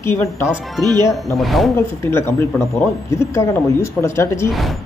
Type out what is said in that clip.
Event task 3யை நம்ம town hall 15ல் complete பண்ண போகிறோம். இதுக்காக நம்ம யூஸ் பண்ண ஸ்ட்ராட்டஜி.